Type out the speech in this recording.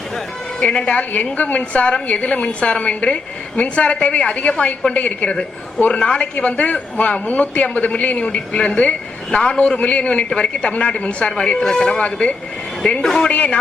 ஏனென்றால் எங்கும் மின்சாரம், எதிலும் மின்சாரம் என்று மின்சார தேவை அதிகமாகிக் கொண்டே இருக்கிறது. ஒரு நாளைக்கு வந்து 350 மில்லியன் யூனிட்லேருந்து 400 மில்லியன் யூனிட் வரைக்கும் தமிழ்நாடு மின்சார வாரியத்தில் செலவாகுது. 2 கோடியே.